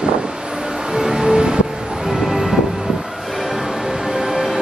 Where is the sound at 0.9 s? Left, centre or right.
Centre.